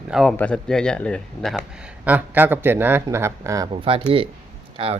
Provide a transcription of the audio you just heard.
อ้อมไปซะเยอะแยะเลยนะครับอ่ะ9กับ7นะครับผมฟาดที่ 9